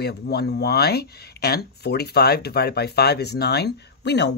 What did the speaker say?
We have 1y, and 45 divided by 5 is 9. We know